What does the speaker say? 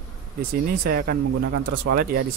Di sini saya akan menggunakan Trust Wallet ya. Di